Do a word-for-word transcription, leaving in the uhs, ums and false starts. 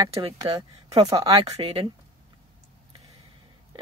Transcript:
Activate the profile I created.